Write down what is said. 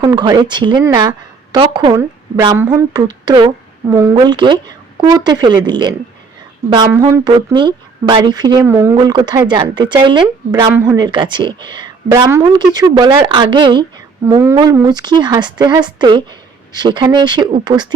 ঘরে ছিলেন না, তখন ব্রাহ্মণ পুত্র মঙ্গলকে কুয়োতে ফেলে দিলেন। ব্রাহ্মণ পত্নী বাড়ি ফিরে মঙ্গল কোথায় জানতে চাইলেন ব্রাহ্মণের কাছে। ব্রাহ্মণ কিছু বলার আগেই মঙ্গল মুচকি হাসতে হাসতে সেখানে এসে উপস্থিত।